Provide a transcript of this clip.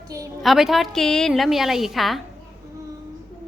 กิน เอาไปทอดกินแล้วมีอะไรอีกคะ